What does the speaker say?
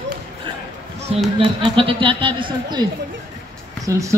Solmer, kapatid yata ni Sol to eh. Sol.